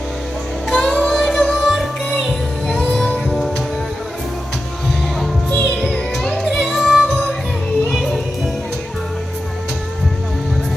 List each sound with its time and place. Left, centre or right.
0.7 s music: centre
1.1 s music: centre
2.6 s music: centre
3.2 s music: centre
5.5 s music: left
5.9 s music: centre